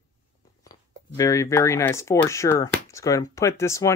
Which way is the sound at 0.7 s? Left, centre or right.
Centre.